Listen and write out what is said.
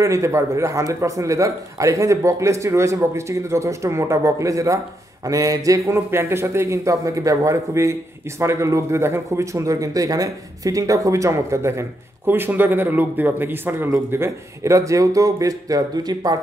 নিতে পারবেন। এটা 100% লেদার। আর এখানে যে বকলেসটি রয়েছে, বকলেসটি কিন্তু যথেষ্ট মোটা বকলেস। এটা মানে যে কোনো প্যান্টের সাথেই কিন্তু আপনাকে ব্যবহারে খুবই স্মার্ট একটা লুক দেবে। দেখেন খুবই সুন্দর কিন্তু এখানে ফিটিংটাও খুবই চমৎকার। দেখেন খুবই সুন্দর কিন্তু একটা লুক দেবে আপনাকে, স্মার্ট একটা লুক দেবে। এটা যেহেতু বেশ দুটি পার্ট।